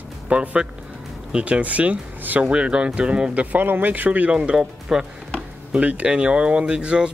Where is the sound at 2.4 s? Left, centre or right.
Centre.